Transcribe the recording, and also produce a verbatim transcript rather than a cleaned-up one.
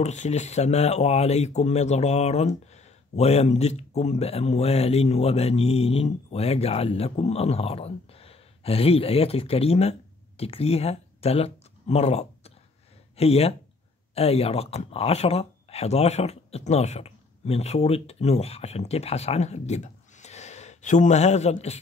يرسل السماء عليكم مدرارا ويمددكم بأموال وبنين ويجعل لكم أنهارا. هذه الآيات الكريمة تتليها ثلاث مرات، هي آية رقم عشرة، حداشر، اتناشر من سورة نوح، عشان تبحث عنها تجيبها. ثم هذا.